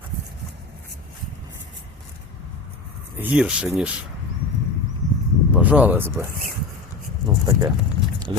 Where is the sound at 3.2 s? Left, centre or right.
Centre.